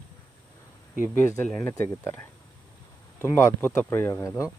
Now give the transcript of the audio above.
ಈ ಬೀಜದಲ್ಲಿ ಎಣ್ಣೆ ತೆಗಿತಾರೆ. ತುಂಬ ಅದ್ಭುತ ಪ್ರಯೋಗ ಇದು.